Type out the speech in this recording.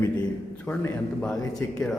ఇది చూడండి ఎంత బాగా చెక్కారు.